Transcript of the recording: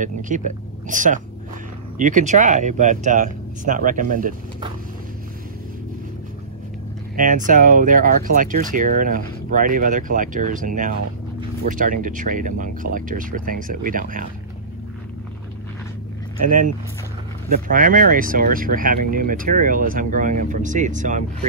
And keep it. So you can try, but it's not recommended. And so there are collectors here and a variety of other collectors, and now we're starting to trade among collectors for things that we don't have. And then the primary source for having new material is I'm growing them from seeds. So I'm